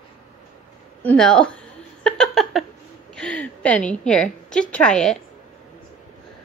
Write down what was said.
No. Penny, here. Just try it.